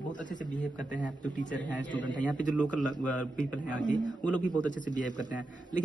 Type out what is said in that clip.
बहुत अच्छे से बिहेव करते हैं जो टीचर हैं, स्टूडेंट हैं, यहाँ पे जो लोकल पीपल हैं यहाँ की, वो लोग भी बहुत अच्छे से बिहेव करते हैं। लेकिन।